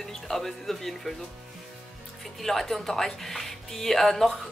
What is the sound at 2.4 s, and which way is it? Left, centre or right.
Speech, centre.